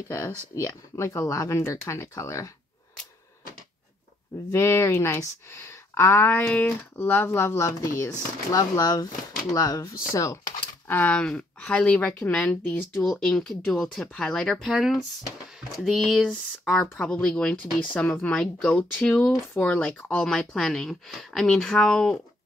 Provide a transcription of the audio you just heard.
Yeah, like a lavender kind of color. Very nice. I love, love, love these. Love, love, love. So, highly recommend these dual ink, dual tip highlighter pens. These are probably going to be some of my go-to for like all my planning. I mean, how